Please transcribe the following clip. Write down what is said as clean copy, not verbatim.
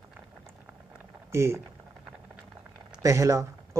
ए पहला।